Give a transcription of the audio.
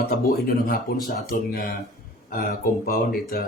Matabo hindunang hapon sa aton nga compound it